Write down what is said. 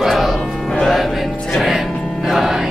12, 11, 10, 9.